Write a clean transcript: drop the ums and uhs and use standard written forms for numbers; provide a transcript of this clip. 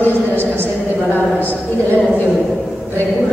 De la escasez de palabras y de la emoción, recurra.